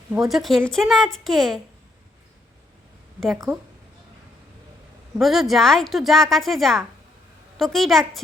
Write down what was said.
বোঝো খেলছে না আজকে। দেখো ব্রজ, যা একটু যা, কাছে যা, তোকেই ডাকছে।